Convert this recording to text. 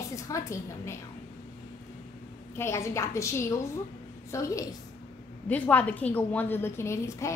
Is haunting him now. Okay, I just got the shields. So yes, this is why the King of Wands is looking at his past.